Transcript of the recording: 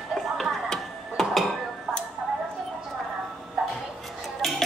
It's Ohana, which was built by Tadayoshi Tachibana, the fifth feudal.